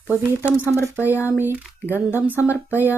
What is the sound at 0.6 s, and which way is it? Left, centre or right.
Speech, left.